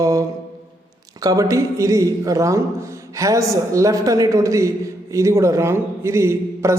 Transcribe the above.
కాబట్టి ఇది wrong. Has left అనేటువంటిది ఇది కూడా రాంగ్. ఇది.